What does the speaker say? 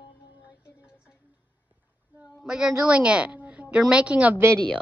But you're doing it. You're making a video.